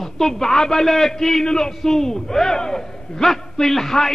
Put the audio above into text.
اخطب عبلاكين القصور، غطي الحقيقة.